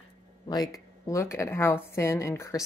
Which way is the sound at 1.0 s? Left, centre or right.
Centre.